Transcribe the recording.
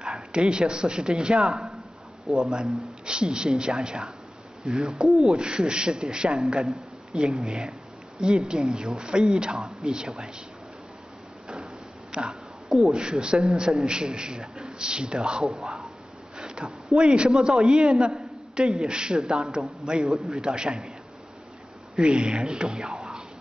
这些事实真相，我们细心想想，与过去世的善根因缘一定有非常密切关系。过去生生世世积得厚啊，他为什么造业呢？这一世当中没有遇到善缘，缘重要啊。